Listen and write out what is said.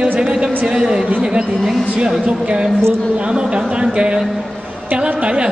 有請咧今次咧演繹嘅電影主題曲嘅《沒那麼簡單》嘅格拉底啊。